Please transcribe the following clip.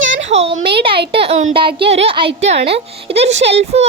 ഞാൻ ഹോം മെയ്ഡായിട്ട് ഉണ്ടാക്കിയ ഒരു ഐറ്റമാണ്. ഇതൊരു ഷെൽഫ്.